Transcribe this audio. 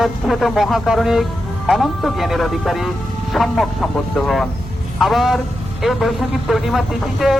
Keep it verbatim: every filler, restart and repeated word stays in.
প্রখ্যাত মহাকারণিক অনন্ত জ্ঞানের অধিকারী সম্যক সম্বুদ্ধ হন। আবার এই বৈশাখী পূর্ণিমা তিথিতে।